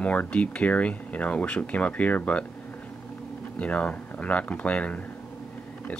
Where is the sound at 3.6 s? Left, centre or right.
Centre.